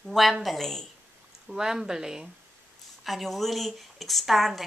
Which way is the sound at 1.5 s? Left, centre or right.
Centre.